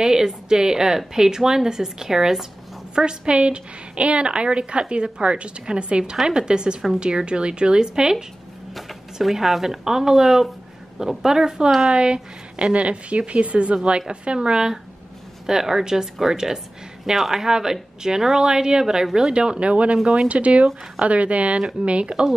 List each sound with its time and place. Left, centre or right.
0.0 s a woman's voice: centre
2.9 s a woman's voice: centre
8.7 s a woman's voice: centre